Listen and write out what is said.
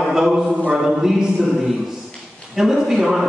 Those who are the least of these. And let's be honest.